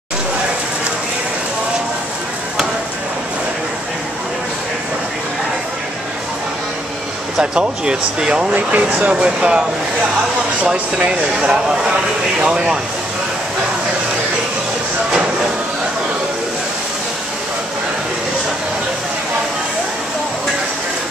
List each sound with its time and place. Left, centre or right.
7.5 s speech: centre
8.5 s speech: right
9.1 s speech: centre